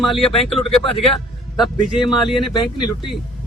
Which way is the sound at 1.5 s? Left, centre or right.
Centre.